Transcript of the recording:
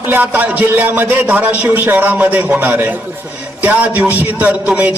आपल्या जिल्ह्यामध्ये धाराशिव शहरामध्ये होणार आहे. त्या दिवशी तर तुम्ही.